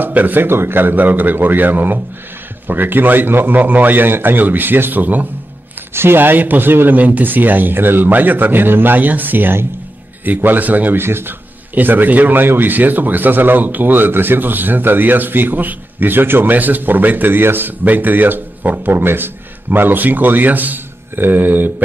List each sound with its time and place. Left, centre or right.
0.0 s a man's voice: right
5.0 s a man's voice: right
5.9 s a man's voice: right
11.0 s speech: right
11.7 s a man's voice: right